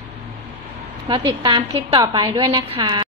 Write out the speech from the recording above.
มาติดตามคลิปต่อไปด้วยนะคะ